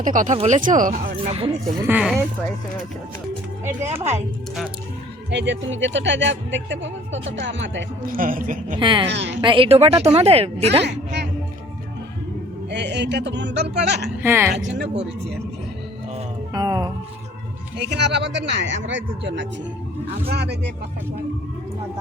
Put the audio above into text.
সাথে কথা বলেছো? না, বলেছে বলেছে। হ্যাঁ। এই তো, এসো, এসো, এসো। এই যে ভাই, এই যে তুমি যতটা যা দেখতে পাবো ততটা আমাদের। হ্যাঁ, মানে এই ডোবাটা তোমাদের দিদা? হ্যাঁ, এইটা তো মন্ডল পাড়া, তার জন্য বলছি আর কি। ও। এইখানে আর আমাদের নাই, আমরা দুজন আছি, আমরা আর এই যে পাশের বাড়ি তোমার।